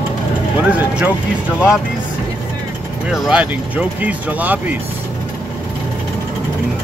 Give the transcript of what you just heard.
What is it, Jokey's Jalopies? Yes, sir. We are riding Jokey's Jalopies.